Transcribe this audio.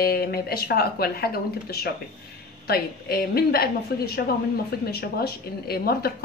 ما يبقاش في عائق ولا حاجة وانت بتشربي. طيب مين بقى المفروض يشربها ومين المفروض ما يشربهاش؟ مرضى.